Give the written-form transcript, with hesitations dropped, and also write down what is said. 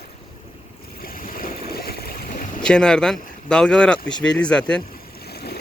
Kenardan dalgalar atmış belli zaten.